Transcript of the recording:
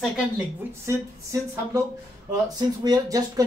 Second link, since हम लोग since we are just.